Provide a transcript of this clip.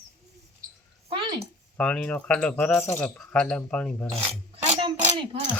પાણી. પાણીનો ખાડો ભરાતો કે ખાડામાં પાણી ભરાતું? ખાડામાં પાણી ભરાય.